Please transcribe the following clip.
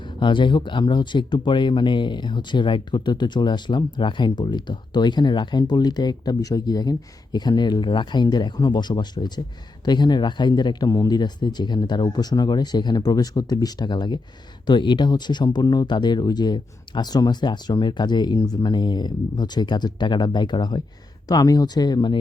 যাই হোক, আমরা হচ্ছে একটু পরে মানে হচ্ছে রাইড করতে করতে চলে আসলাম রাখাইন পল্লীতে। তো এখানে রাখাইন পল্লীতে একটা বিষয় কি দেখেন, এখানে রাখাইনদের এখনও বসবাস রয়েছে। তো এখানে রাখাইনদের একটা মন্দির আছে যেখানে তারা উপাসনা করে, সেখানে প্রবেশ করতে 20 টাকা লাগে। তো এটা হচ্ছে সম্পূর্ণ তাদের ওই যে আশ্রম আছে, আশ্রমের কাজে মানে হচ্ছে কাজের টাকাটা ব্যয় করা হয়। তো আমি হচ্ছে মানে।